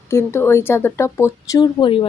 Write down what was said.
কিন্তু ওই চাদরটা প্রচুর পরিমাণ।